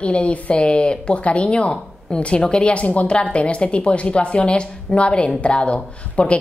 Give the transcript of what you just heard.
Y le dice, pues cariño, si no querías encontrarte en este tipo de situaciones, no habré entrado, porque